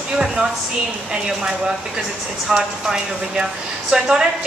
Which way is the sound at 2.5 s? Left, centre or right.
Centre.